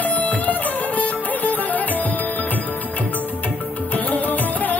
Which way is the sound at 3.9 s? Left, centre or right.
Left.